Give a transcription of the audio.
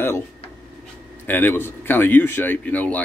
Metal, and it was kind of U-shaped, you know, like.